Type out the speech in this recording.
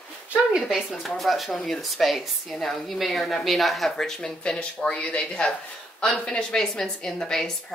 Showing you the basement's more about showing you the space. You know, you may or may not have Richmond finished for you. They have unfinished basements in the base.